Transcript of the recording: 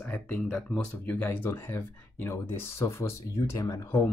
I think that most of you guys don't have, you know, this Sophos UTM at home.